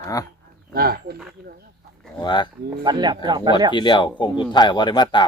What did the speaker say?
ว่า ฝันแล้วพี่น้อง งวดที่แล้วโค้งสุดท้ายว่าได้มาตาม